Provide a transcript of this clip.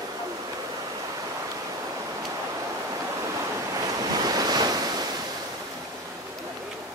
(no speech)